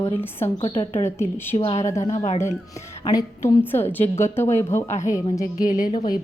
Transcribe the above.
संकट टळतील, शिवआराधना वाढेल आणि तुमचं जे गतवैभव आहे, म्हणजे गेलेलं वैभव.